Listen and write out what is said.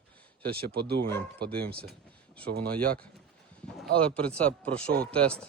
Зараз ще подумаємо, подивимося, що воно як. Але прицеп пройшов тест.